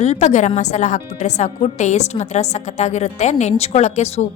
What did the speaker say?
ಸ್ವಲ್ಪ ಗರಂ ಮಸಾಲ ಹಾಕ್ಬಿಟ್ರೆ ಸಾಕು, ಟೇಸ್ಟ್ ಮಾತ್ರ ಸಖತ್ತಾಗಿರುತ್ತೆ. ನೆಂಚ್ಕೊಳ್ಳೋಕ್ಕೆ.